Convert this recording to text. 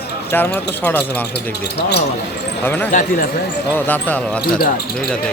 4 মনে তো শর্ট আছে মাংস দিক দিয়ে। হবে না? ও দাঁত আলো, আচ্ছা, দুই দাঁতে।